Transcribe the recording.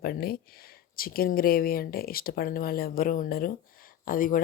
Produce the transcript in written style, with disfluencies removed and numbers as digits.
చెప్పండి. Chicken gravy అంటే ఇష్టపడని వాళ్ళు ఎవ్వరూ ఉండరు. అది కూడా.